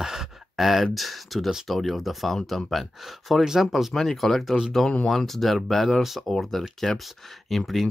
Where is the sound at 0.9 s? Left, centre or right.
Centre.